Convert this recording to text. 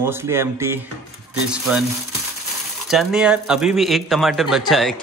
Mostly empty this one. Chandni यार अभी भी एक टमाटर बचा है।